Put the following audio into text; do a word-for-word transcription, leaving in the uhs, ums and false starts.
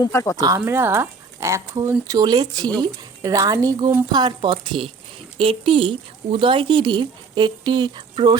আমরা এখন চলেছি রানী গুম্ফার পথে। এটি উদয়গিরির একটি।